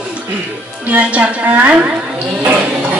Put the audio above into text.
Dilancarkan.